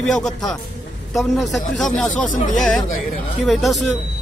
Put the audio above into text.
भी अवगत था। तब सेक्रेटरी साहब ने आश्वासन दिया है कि भाई 10